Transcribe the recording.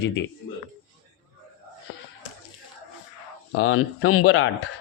ते. नंबर 8.